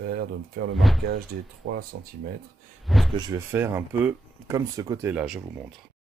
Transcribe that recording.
De faire le marquage des 3 cm, parce que je vais faire un peu comme ce côté-là, je vous montre.